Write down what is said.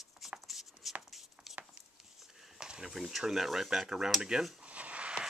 And if we can turn that right back around again.